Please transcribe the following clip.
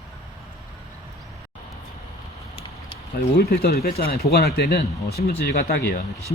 자, 이 오일 필터를 뺐잖아요. 보관할 때는 신문지가 딱이에요. 이렇게.